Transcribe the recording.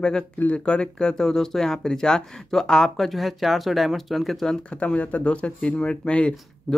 रुपये का करते हो दोस्तों यहाँ पे रिचार्ज, तो आपका जो है 400 डायमंड्स तुरंत के तुरंत खत्म हो जाता है 2 से 3 मिनट में ही।